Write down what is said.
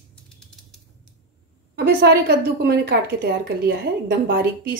अब ये सारे कद्दू को मैंने काट के तैयार कर लिया है, एकदम बारीक पीस।